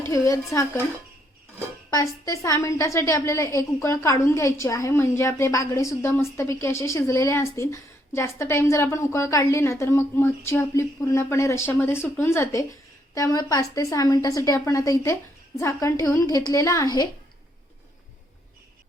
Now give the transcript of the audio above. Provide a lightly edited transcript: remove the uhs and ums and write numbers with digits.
ठेवूयात झाकण. 5 ते 6 मिनिटासाठी आपल्याला एक उकळ काढून घ्यायची आहे, म्हणजे आपले बागडेसुद्धा मस्तपैकी असे शिजलेले असतील. जास्त टाईम जर आपण उकळ काढली ना, तर मग मच्छी आपली पूर्णपणे रश्श्यामध्ये सुटून जाते. त्यामुळे 5 ते 6 मिनिटासाठी आपण आता इथे झाकण ठेवून घेतलेलं आहे.